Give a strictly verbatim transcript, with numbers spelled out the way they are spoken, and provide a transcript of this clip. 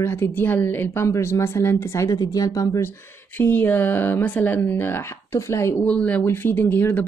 هتديها البامبرز مثلا، تساعدها تديها البامبرز. في آه، مثلا طفل هيقول while feeding her the.